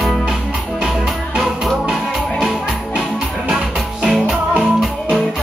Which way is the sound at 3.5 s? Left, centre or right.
Centre.